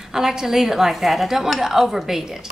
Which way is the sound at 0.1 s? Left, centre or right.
Centre.